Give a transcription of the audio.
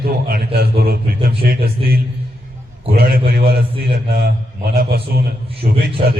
आणि त्याचबरोबर प्रीतम शेठ असतील, कुराळे परिवार असतील, यांना मनापासून शुभेच्छा.